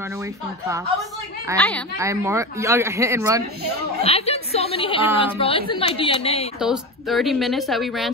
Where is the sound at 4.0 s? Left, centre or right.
Centre.